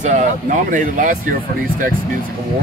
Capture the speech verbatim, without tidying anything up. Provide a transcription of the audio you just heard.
Uh, nominated last year for an East Texas Music Award.